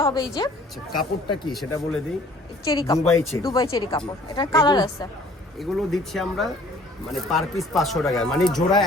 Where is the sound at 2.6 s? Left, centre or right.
Centre.